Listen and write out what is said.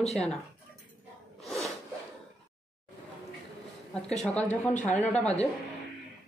শিয়ানা। আজকে সকাল যখন 9:30 বাজে,